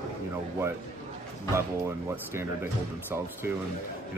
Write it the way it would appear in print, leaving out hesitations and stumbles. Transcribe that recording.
You know, what level and what standard they hold themselves to, and